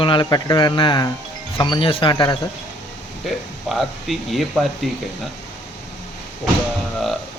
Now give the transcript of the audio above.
పెట్టడం ఏమన్నా సమంజసం అంటారా సార్? అంటే పార్టీ ఏ పార్టీకైనా ఒక